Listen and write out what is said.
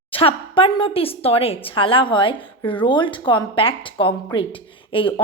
56টি স্তরে ছালা হয় rolled compact concrete. এই।